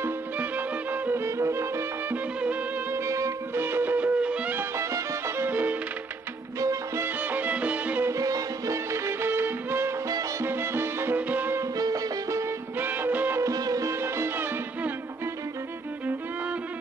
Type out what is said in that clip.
(no speech)